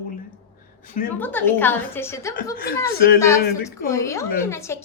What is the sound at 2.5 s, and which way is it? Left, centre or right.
Speech, left.